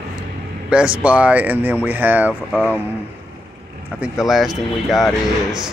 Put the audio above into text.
Best Buy, and then we have, I think the last thing we got is